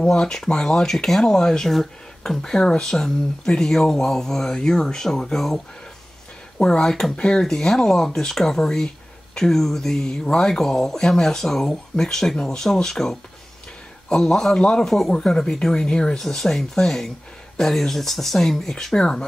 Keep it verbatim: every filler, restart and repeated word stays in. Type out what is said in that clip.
Watched my logic analyzer comparison video of a year or so ago, where I compared the Analog Discovery to the Rigol M S O mixed signal oscilloscope. A lot, a lot of what we're gonna be doing here is the same thing. That is, it's the same experiment.